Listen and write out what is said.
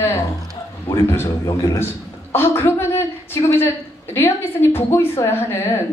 몰입해서 연기를 했습니다. 아, 그러면은 지금 이제 리암 니슨이 보고 있어야 하는.